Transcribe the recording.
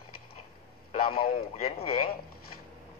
Là mù vĩnh viễn.